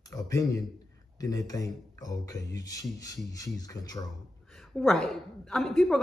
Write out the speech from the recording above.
Opinion, then they think, okay, she's controlled. Right. I mean, people are